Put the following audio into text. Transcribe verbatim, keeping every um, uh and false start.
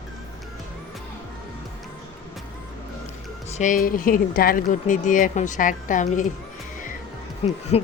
সেই ডাল ঘুটনি দিয়ে এখন শাকটা আমি।